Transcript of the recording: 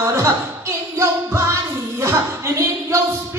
In your body and in your spirit.